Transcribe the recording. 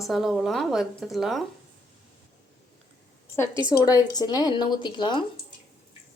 மசாலாவெல்லாம் வறுத்துக்கலாம். சட்டி சூடாயிருச்சுங்க, எண்ணெய் ஊற்றிக்கலாம்.